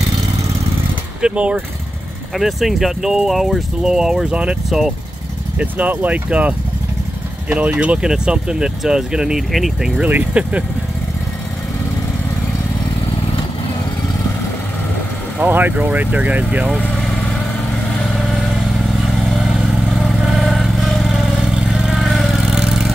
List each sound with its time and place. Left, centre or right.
1.2 s speech: centre
2.3 s speech: centre
4.6 s speech: centre
5.6 s speech: right; by 9.8 s centre
10.0 s speech: right
15.4 s speech: right
19.1 s vehicle: centre